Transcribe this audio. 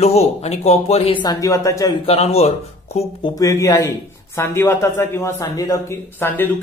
लोह आणि कॉपर हे संधिवाताच्या विकारांवर खूप उपयोगी आहे. संधिवाताचा किंवा सांधेदुखी.